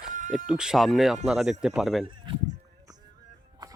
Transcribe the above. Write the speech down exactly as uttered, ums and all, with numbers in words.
একটু সামনে আপনারা দেখতে পারবেন।